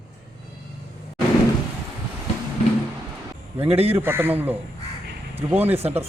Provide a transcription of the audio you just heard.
వెంకటగిరి పట్టణంలో త్రిభువని సెంటర్.